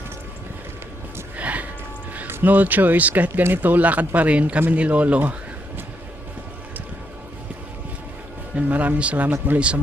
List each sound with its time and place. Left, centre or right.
1.4 s a sound: right
2.4 s speech: right
8.7 s speech: right